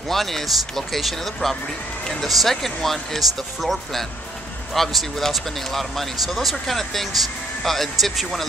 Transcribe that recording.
One is location of the property, and the second one is the floor plan, obviously without spending a lot of money. So those are kind of things and tips you want to